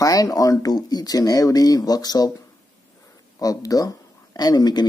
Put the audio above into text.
Find onto each and every workshop of the any mechanical.